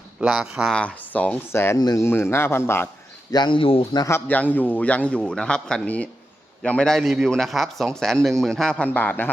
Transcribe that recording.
ราคา 215,000 บาท ยังอยู่นะครับ ยังอยู่ยังอยู่นะครับคันนี้ ยังไม่ได้รีวิวนะครับ 215,000 บาทนะครับ